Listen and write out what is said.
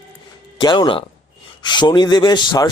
কেননা শনিদেবের